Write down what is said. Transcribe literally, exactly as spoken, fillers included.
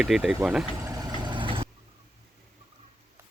കെട്ടിയിട്ടേക്കുവാണ്.